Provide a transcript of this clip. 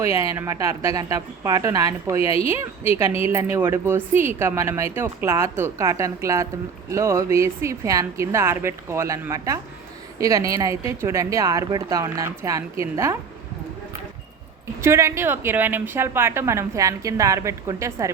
పోయాయి అనమాట. అర్ధగంట పాటు నానిపోయాయి. ఇక నీళ్ళన్నీ వడబోసి ఇక మనమైతే ఒక క్లాత్, కాటన్ క్లాత్లో వేసి ఫ్యాన్ కింద ఆరబెట్టుకోవాలన్నమాట. ఇక నేనైతే చూడండి ఆరబెడతా ఉన్నాను ఫ్యాన్ కింద. చూడండి, ఒక 20 నిమిషాల పాటు మనం ఫ్యాన్ కింద ఆరబెట్టుకుంటే.